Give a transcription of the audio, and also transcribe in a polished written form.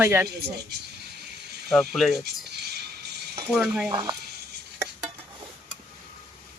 হয়ে যাচ্ছে। সব ফুলে যাচ্ছে। পূরণ হয়ে গেল।